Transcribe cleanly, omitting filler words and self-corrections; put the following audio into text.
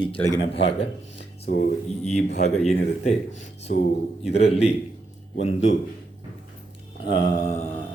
ಈ ಕೆಳಗಿನ ಭಾಗ, ಸೊ ಈ ಭಾಗ ಏನಿರುತ್ತೆ, ಸೊ ಇದರಲ್ಲಿ ಒಂದು.